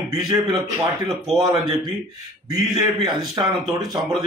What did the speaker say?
బీజేపీల పార్టీలకు పోవాలని చెప్పి బీజేపీ అధిష్టానంతో.